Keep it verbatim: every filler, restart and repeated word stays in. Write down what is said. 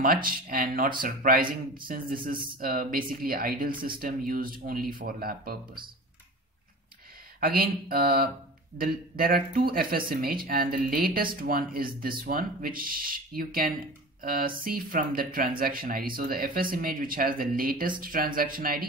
Much and not surprising, since this is uh, basically idle system used only for lab purpose. Again, uh, the, there are two F S image, and the latest one is this one, which you can uh, see from the transaction I D. So the F S image which has the latest transaction I D.